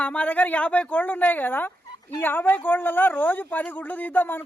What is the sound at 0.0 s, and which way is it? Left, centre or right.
A man's voice, centre.